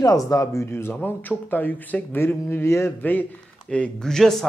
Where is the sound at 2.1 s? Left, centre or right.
Left.